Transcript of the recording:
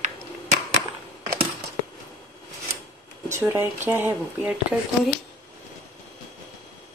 जो रह गया है वो भी ऐड कर दूंगी।